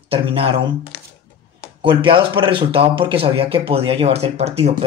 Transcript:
Terminaron golpeados por el resultado porque sabía que podía llevarse el partido.